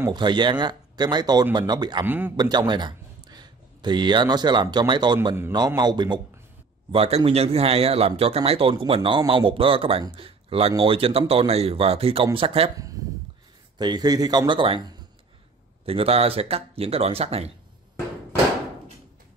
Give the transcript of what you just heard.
Một thời gian á, cái mái tôn mình nó bị ẩm bên trong này nè, thì nó sẽ làm cho mái tôn mình nó mau bị mục. Và cái nguyên nhân thứ hai á, làm cho cái mái tôn của mình nó mau mục đó các bạn, là ngồi trên tấm tôn này và thi công sắt thép. Thì khi thi công đó các bạn, thì người ta sẽ cắt những cái đoạn sắt này.